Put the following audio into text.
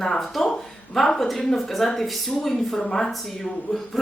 На авто, вам потрібно вказати всю інформацію про.